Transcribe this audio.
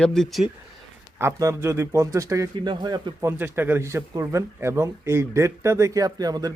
হিসাব দিচ্ছি। আপনার যদি 50 টাকা কিনা হয়, আপনি 50 টাকার হিসাব করবেন এবং এই ডেটটা দেখে আপনি আমাদের।